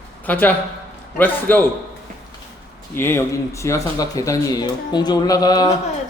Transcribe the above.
가자. Let's go. 예, 여긴 지하상가 계단이에요. 공주 올라가. 올라가야지.